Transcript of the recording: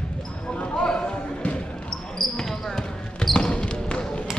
Over.